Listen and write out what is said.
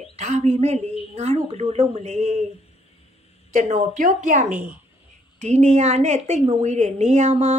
ဒါပေမဲ့လေငါတို့ဘလို့လုပ်မလဲ။ကျွန်တော်ပြောပြမယ်။ဒီနေရာနဲ့တိတ်မဝေးတဲ့နေရာမှာ။